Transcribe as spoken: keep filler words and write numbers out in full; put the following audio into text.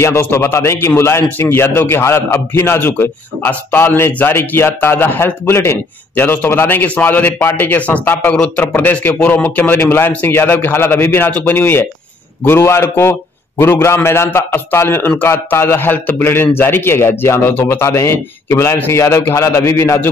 हाँ दोस्तों, बता दें कि मुलायम सिंह यादव की हालत अब भी नाजुक, अस्पताल ने जारी किया ताजा हेल्थ बुलेटिन। जी दोस्तों, बता दें कि समाजवादी पार्टी के संस्थापक और उत्तर प्रदेश के पूर्व मुख्यमंत्री मुलायम सिंह यादव की हालत अभी भी नाजुक बनी हुई है। गुरुवार को गुरुग्राम मेदांता अस्पताल में उनका ताजा हेल्थ बुलेटिन जारी किया गया। जी हाँ दोस्तों, बता दें कि मुलायम सिंह यादव की हालत अभी भी नाजुक।